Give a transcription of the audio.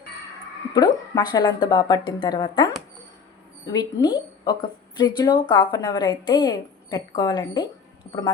ఇప్పుడు మసాలా అంతా బాగా పట్టిన తర్వాత వీటిని ఒక ఫ్రిడ్జ్లో ఒక half an hour అయితే పెట్టుకోవాలండి. ఇప్పుడు.